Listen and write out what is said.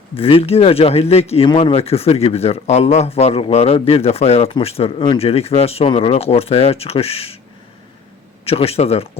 Bilgi ve cahillik iman ve küfür gibidir. Allah varlıkları bir defa yaratmıştır. Öncelik ve sonralık ortaya çıkıştadır.